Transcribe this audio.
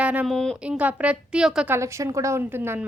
ఇంకా ప్రతి ఒక్క కలెక్షన్ కూడా ఉంటుందన్నమాట.